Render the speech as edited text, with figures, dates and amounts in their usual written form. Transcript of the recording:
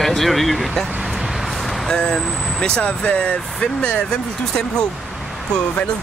Det er jo ligegyldigt. Ja. Men så, hvem vil du stemme på på valget?